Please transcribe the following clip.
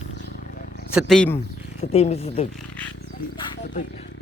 สตรีม สตรีมหรือสตึก สตึก.